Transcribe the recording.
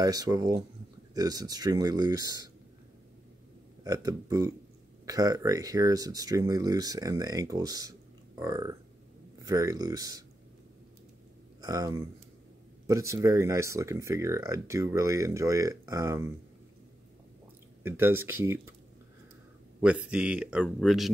Thigh swivel is extremely loose. At the boot cut right here is extremely loose, and the ankles are very loose. But it's a very nice looking figure. I do really enjoy it. It does keep with the original.